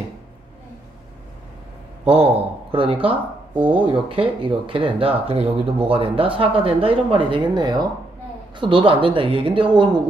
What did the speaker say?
네. 그러니까 5 이렇게 이렇게 된다. 그러니까 여기도 뭐가 된다? 4가 된다. 이런 말이 되겠네요. 네. 그래서 너도 안 된다 이 얘기인데, 뭐.